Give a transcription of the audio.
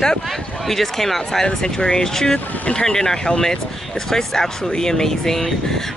Up. We just came outside of the Sanctuary of Truth and turned in our helmets. This place is absolutely amazing.